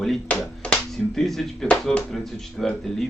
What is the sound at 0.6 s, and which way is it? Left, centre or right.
Music, centre.